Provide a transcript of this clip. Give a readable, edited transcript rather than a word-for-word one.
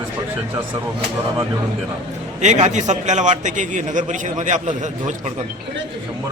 पक्षाच्या सर्व उमेदवारांना निवडून देणार. एक हाती आपल्याला वाटतं की नगर परिषदेमध्ये आपला ध्वज फडकन. 100.